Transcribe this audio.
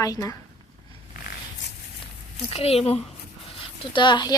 Файна. Накриємо. Тут я.